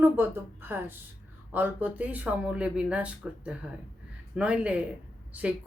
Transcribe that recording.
বদভ্যাস অল্পতেই সমূলে বিনাশ করতে হয়, নইলে সেই।